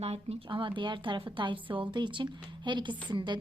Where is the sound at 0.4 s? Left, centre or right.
Right.